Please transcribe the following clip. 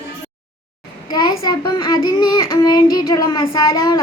Guys, അപ്പം അതിന് വേണ്ടിയിട്ടുള്ള മസാലകൾ.